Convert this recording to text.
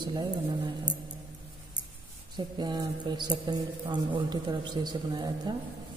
सिलाई बनाना है। सेकंड हम उल्टी तरफ से इसे बनाया था।